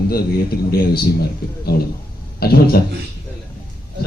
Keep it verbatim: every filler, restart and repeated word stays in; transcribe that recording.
வந்து அது ஏற்றுக்க முடியாத விஷயமா இருக்கு. அவ்வளவுதான். அஜ்மல் சார்.